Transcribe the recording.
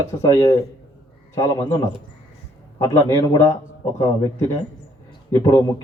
Success అయ్యే చాలామంది ఉన్నారు. అట్లా నేను కూడా ఒక వ్యక్తినే. ఇప్పుడు.